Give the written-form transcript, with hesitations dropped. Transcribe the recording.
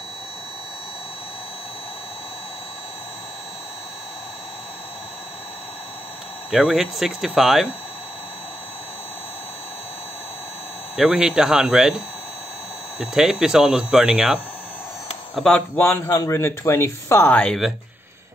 There we hit 65. There we hit 100. The tape is almost burning up. About 125.